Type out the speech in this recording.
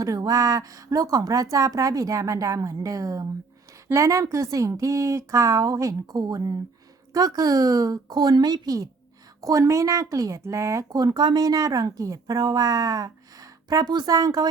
หรือว่าลูกของพระเจ้าพระบิดามารดาเหมือนเดิม และนั่นคือสิ่งที่เขาเห็นคุณ ก็คือคุณไม่ผิด คุณไม่น่าเกลียดและคุณก็ไม่น่ารังเกียจเพราะว่า พระผู้สร้างเขา